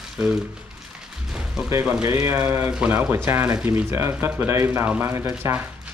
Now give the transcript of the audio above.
Ừ. Ok, còn cái quần áo của cha này thì mình sẽ cất vào đây, nào mang cho cha.